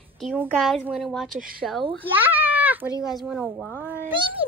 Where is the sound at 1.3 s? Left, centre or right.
Right.